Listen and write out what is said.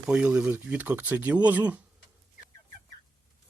Поїли від кокцидіозу.